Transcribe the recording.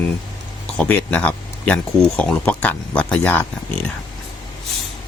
ขอเบ็ดนะครับ ยันครูของหลวงพ่อกันวัดพระญาตินะครับนี่นะครับ